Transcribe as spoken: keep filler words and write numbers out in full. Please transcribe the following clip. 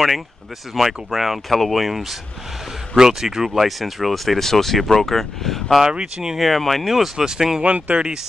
Morning, this is Michael Brown, Keller Williams Realty Group licensed real estate associate broker. Uh, reaching you here at my newest listing, one thirty.